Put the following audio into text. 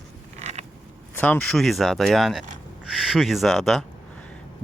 Tam şu hizada, yani şu hizada.